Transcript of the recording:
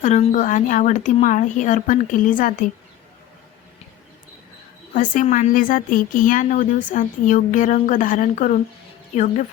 रंग आणि आवडती माळ ही अर्पण केली जाते. असे मानले जाते की या 9 दिवसात योग्य रंग धारण करून योग्य.